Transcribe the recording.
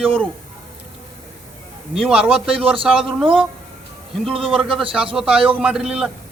ಅವರು ನೀವು 65 ವರ್ಷ ಆದ್ರೂ ಹಿಂದುಳಿದ ವರ್ಗದ ಶಾಶ್ವತ ಆಯೋಗ ಮಾಡಿರಲಿಲ್ಲ.